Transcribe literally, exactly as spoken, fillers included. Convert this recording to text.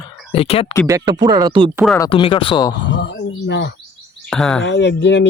এই ক্ষেত কি ব্যাগটা পুরাটা তুই পুরাটা তুমি কাটছো? না। হ্যাঁ। একদিন।